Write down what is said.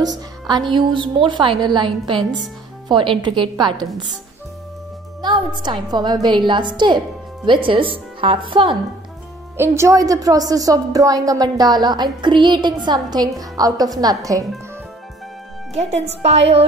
And use more finer line pens for intricate patterns. Now it's time for my very last tip, which is have fun. Enjoy the process of drawing a mandala and creating something out of nothing. Get inspired.